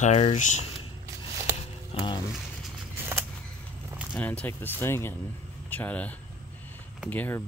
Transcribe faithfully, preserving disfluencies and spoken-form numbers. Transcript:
Tires, um, and then take this thing and try to get her.